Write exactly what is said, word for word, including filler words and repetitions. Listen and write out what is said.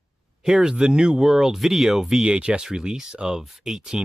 Here's the New World Video V H S release of eighteen.